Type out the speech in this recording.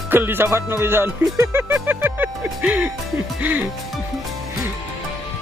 Kel disapatno pisan.